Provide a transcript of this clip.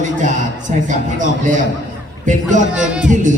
ริจาค ใช่ครับ กับพี่น้องแล้ว เป็นยอดเงินที่เหลือ